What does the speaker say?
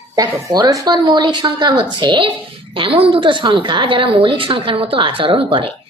দেখো, পরস্পর মৌলিক সংখ্যা হচ্ছে এমন দুটো সংখ্যা যারা মৌলিক সংখ্যার মতো আচরণ করে।